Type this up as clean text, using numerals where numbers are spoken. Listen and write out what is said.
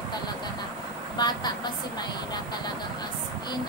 Talaga na bata pa si Myra, talagang as in.